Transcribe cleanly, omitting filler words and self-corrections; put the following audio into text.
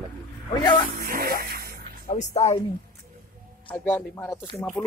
Oh iya Pak, ini Pak. Awista ini. Harga 550.